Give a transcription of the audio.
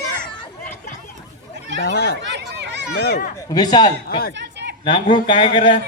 10, 9, विशाल। 8. नांगू काय कर?